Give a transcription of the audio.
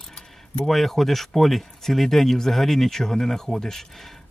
Буває, ходиш в полі цілий день і взагалі нічого не знаходиш.